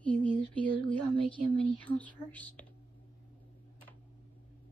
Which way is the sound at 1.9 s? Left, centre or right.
Centre.